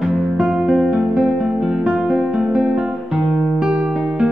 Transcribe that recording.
(no speech)